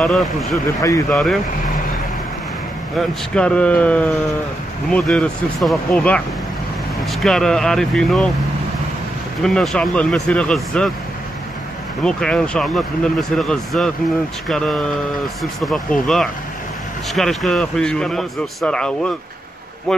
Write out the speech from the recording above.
Tujid di lḥay Idari. Ntcekkar lmudir Ssi Muṣṭafa Qubaɛ. Ntcekkar Arif-inu. Netmenna إن شاء الله المسيرة ɣer zdat. Lmewqiɛ إن شاء الله، نتمنى المسيرة ɣer zdat. Ntcekkar Ssi Muṣṭafa Qubaɛ. Ntcekkar-ic a xuya Yunes. Ssar ɛawed. Lmuhim.